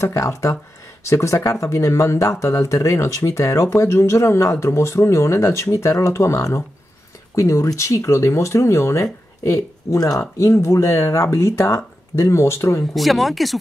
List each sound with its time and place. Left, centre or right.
0.1 s speech: left
12.9 s speech: centre